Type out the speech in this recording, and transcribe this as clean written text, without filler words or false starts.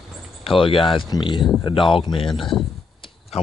Hello guys, it's me, a dog man.